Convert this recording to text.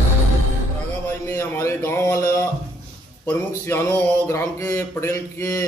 रागाबाई में हमारे गांव वाला प्रमुख सियानों और ग्राम के पटेल के।